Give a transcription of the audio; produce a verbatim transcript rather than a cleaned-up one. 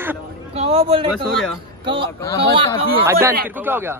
कौवा बोल रहे। बस हो गया। कौवा। अदनान, तेरे को क्या हो गया?